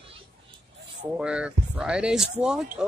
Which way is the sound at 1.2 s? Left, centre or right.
Centre.